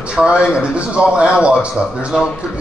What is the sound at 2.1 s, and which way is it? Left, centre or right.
Speech, centre.